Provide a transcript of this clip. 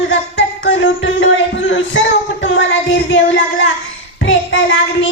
मुलगा तटकन उठून डोळे पुसून सर्व कुटुंबाला धीर देऊ लागला. प्रेताला अग्नी.